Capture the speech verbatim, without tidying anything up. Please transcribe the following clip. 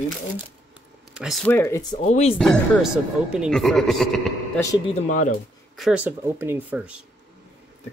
I swear, it's always the curse of opening first. That should be the motto. Curse of opening first. The